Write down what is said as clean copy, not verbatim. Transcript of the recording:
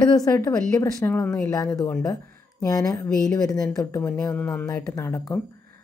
2 ദിവസമായിട്ട് വലിയ പ്രശ്നങ്ങളൊന്നും ഇല്ലാഞ്ഞതുകൊണ്ട് ഞാൻ വെയിൽ വരുന്നതിന് തൊട്ട് മുന്നേ ഒന്ന് നന്നായിട്ട് നടക്കും.